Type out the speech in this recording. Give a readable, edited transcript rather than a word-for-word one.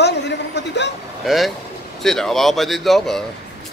¿No tiene para compartir todo? ¿Eh? Sí, tengo para compartir todo, pero...